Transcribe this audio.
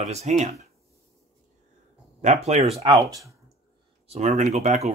Of his hand. That player's out. So we're going to go back over.